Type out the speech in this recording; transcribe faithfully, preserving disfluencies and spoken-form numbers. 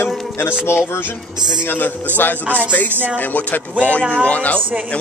And a small version, depending on the, the size of the space and what type of volume you want out. And